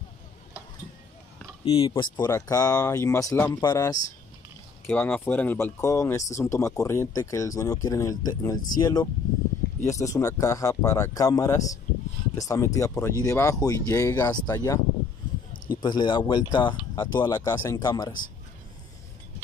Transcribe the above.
Y pues por acá hay más lámparas que van afuera en el balcón. Este es un tomacorriente que el dueño quiere en el cielo. Y esta es una caja para cámaras que está metida por allí debajo y llega hasta allá. Y pues le da vuelta a toda la casa en cámaras.